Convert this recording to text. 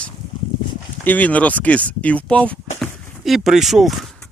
І він розкис і впав, і прийшов.